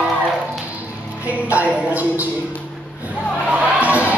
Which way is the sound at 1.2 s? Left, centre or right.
Right.